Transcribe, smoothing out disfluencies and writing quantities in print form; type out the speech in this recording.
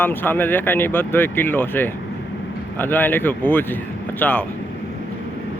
આમ સામે દેખાય ને એ બધો કિલ્લો છે. આ જો અહીં લખ્યું ભુજ ભચાઉ.